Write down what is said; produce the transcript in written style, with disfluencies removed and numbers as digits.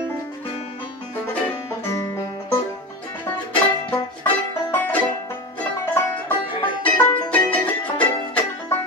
(no speech)